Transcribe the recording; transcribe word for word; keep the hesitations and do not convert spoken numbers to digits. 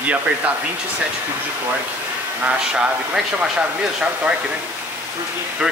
E apertar vinte e sete quilos de torque na chave. Como é que chama a chave mesmo? Chave torque, né? Torquinho.